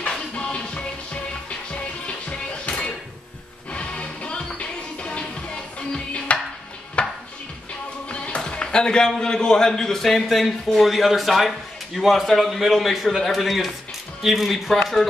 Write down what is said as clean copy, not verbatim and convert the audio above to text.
And again, we're going to go ahead and do the same thing for the other side. You want to start out in the middle, make sure that everything is evenly pressured.